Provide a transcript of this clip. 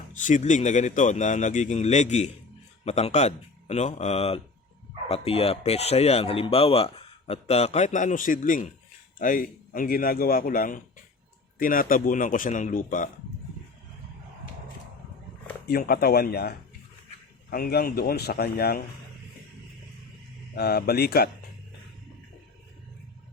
Seedling na ganito na nagiging leggy, matangkad, ano, pati petsa yan halimbawa, at kahit na anong seedling ay ang ginagawa ko lang, tinatabunan ko siya ng lupa yung katawan niya hanggang doon sa kanyang balikat.